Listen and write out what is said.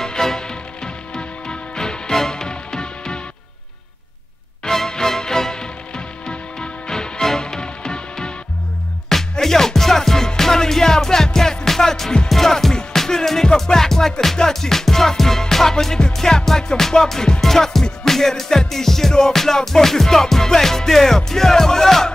Hey yo, trust me, none of y'all rap cats can touch me. Trust me, spin a nigga back like a Dutchie. Trust me, pop a nigga cap like some bubbly. Trust me, we here to set this shit off lovely. First we start with Rexdale. Yeah, what up?